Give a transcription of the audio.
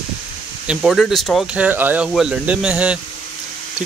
Imported stock है, आया हुआ लंडे में है। ठीक।